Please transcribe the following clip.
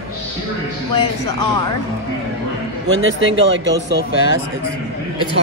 Where's the R? When this thing goes so fast, it's hard.